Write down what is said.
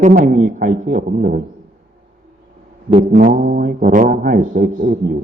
ก็ไม่มีใครเชื่อผมเลย เด็กน้อยก็ร้องไห้สะอึกสะอื้นอยู่